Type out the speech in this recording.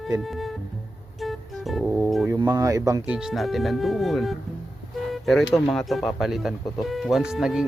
Natin. So, yung mga ibang cage natin nandun. Pero ito mga to, papalitan ko to. Once naging